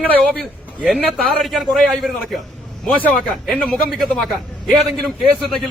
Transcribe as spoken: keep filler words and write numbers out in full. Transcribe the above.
നിങ്ങളുടെ ഓഫീസ് എന്നെ താറടിക്കാൻ കുറെ ആയി ഇവർ നടക്കുക, മോശമാക്കാൻ, എന്നെ മുഖം വികൃതമാക്കാൻ. ഏതെങ്കിലും കേസ് ഉണ്ടെങ്കിൽ.